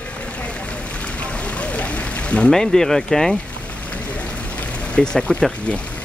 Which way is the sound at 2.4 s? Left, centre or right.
Centre.